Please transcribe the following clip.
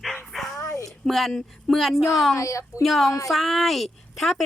เหมือนยองฝ้าย ถ้าเป็